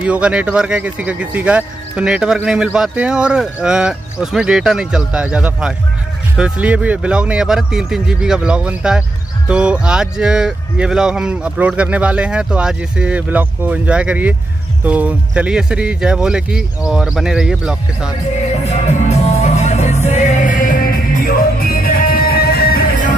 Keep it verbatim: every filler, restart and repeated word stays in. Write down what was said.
जियो का नेटवर्क है, किसी का किसी का है, तो नेटवर्क नहीं मिल पाते हैं और उसमें डेटा नहीं चलता है ज़्यादा फास्ट, तो इसलिए भी ब्लॉग नहीं आ पा रहा। तीन तीन जी बी का ब्लॉग बनता है। तो आज ये ब्लॉग हम अपलोड करने वाले हैं, तो आज इस ब्लॉग को एंजॉय करिए। तो चलिए श्री जय भोले की और बने रहिए ब्लॉग के साथ।